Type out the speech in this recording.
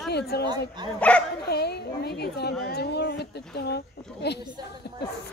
Kids, and I was like, okay, maybe it's outdoor with the dog. Okay.